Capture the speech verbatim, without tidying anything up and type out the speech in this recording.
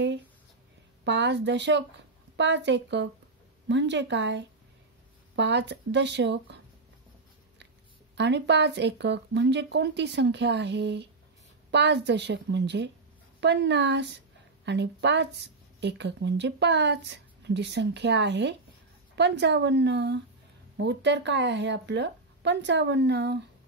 पाच दशक पाच एकक म्हणजे काय? पाच दशक आणि पाच एकक म्हणजे कोणती संख्या आहे? पाच दशक म्हणजे पन्नास आणि पाच एकक म्हणजे पाच, म्हणजे संख्या आहे पंचावन्न. मग उत्तर काय आहे आपलं? पंचावन्न.